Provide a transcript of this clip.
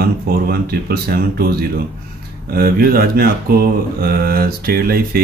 14177720। Viewers, आज मैं आपको स्टेट लाइफ।